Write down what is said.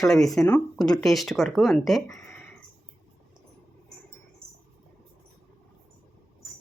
వేసాను కొంచెం టేస్ట్ కొరకు అంతే.